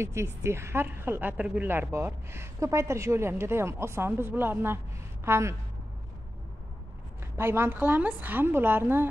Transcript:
Har xil atirgullar bor. Ko'paytirish yo'li ham juda ham oson. Biz bularni ham payvand qilamiz, ham bularni.